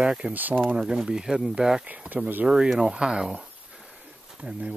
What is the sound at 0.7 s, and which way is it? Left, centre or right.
Speech, centre.